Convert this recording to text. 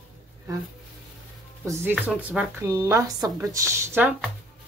ها والزيتون تبارك الله صبت الشتا.